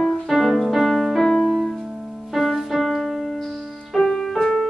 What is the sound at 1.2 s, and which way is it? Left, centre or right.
Music, centre.